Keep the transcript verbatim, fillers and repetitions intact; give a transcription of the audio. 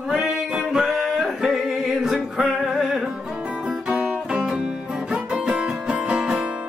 Wringing my hands and crying.